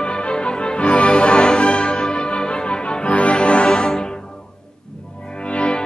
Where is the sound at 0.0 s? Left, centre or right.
Left.